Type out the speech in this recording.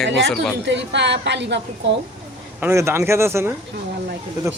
এক বছর পালে। এতদিন তৈরি পালি বাপু কও। আপনাকে ধান খেত আছে না? হ্যাঁ, আল্লাহ। তো।